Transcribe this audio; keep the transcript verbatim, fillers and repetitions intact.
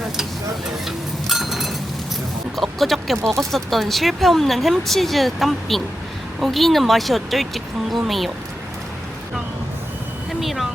엊그저께 먹었었던 실패 없는 햄치즈 땀빙. 여기는 맛이 어떨지 궁금해요. 햄이랑.